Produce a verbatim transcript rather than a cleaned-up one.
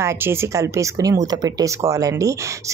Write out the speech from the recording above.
Add చేసి కలిపేసుకుని మూత పెట్టేసుకోవాలండి.